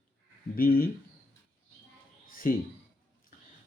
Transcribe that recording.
B C.